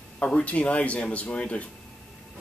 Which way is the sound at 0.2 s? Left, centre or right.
Left.